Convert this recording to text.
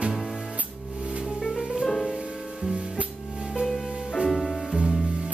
(no speech)